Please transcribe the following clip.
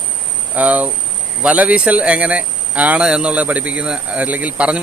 വലവീശൽ എങ്ങനെ ആണ് എന്നുള്ളത് പഠിപ്പിക്കുന്ന അല്ലെങ്കിൽ പറഞ്ഞു.